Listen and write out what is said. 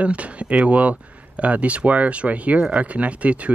It will these wires right here are connected to